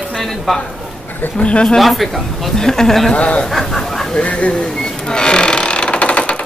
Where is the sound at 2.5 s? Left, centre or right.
Centre.